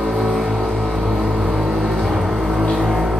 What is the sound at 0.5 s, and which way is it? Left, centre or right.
Music, centre.